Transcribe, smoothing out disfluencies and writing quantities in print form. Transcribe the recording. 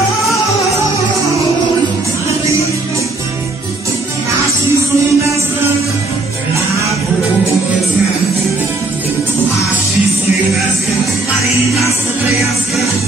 Nașii să iubească, la mulți ani. Nașii să iubească, Marina să trăiască.